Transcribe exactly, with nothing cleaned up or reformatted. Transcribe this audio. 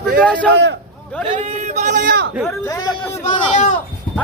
దేశం గర్వించదగ్గ సినిమా.